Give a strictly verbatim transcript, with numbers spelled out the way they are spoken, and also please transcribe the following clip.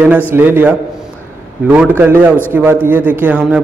ले लिया, लोड कर लिया। उसके बाद ये देखिए हमने।